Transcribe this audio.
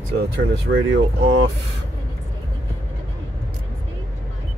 So turn this radio off.